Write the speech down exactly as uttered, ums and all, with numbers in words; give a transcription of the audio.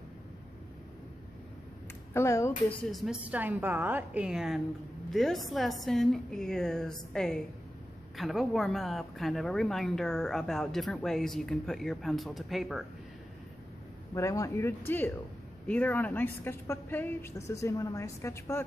Hello, this is Miss Stinebaugh, and this lesson is a kind of a warm-up, kind of a reminder about different ways you can put your pencil to paper. What I want you to do, either on a nice sketchbook page, this is in one of my sketchbooks,